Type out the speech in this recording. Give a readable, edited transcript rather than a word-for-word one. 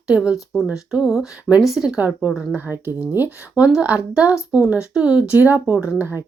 Table ಸ್ಪೂನಷ್ಟು ಮೆಣಸಿನಕಾಳು ಪೌಡ್ರನ್ನ ಹಾಕಿದ್ದೀನಿ. ಒಂದು ಅರ್ಧ ಸ್ಪೂನಷ್ಟು ಜೀರಾ ಪೌಡ್ರನ್ನ ಹಾಕಿ.